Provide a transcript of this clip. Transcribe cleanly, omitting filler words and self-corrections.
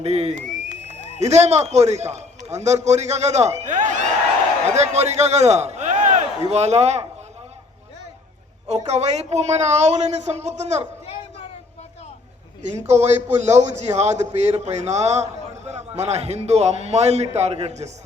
ఇదే మా కోరిక, అందరి కోరిక కదా, అదే కోరిక కదా. ఇవాళ ఒకవైపు మన ఆవులని చంపుతున్నారు, ఇంకోవైపు లవ్ జిహాద్ పేరు పైన మన హిందూ అమ్మాయిల్ని టార్గెట్ చేస్తున్నారు.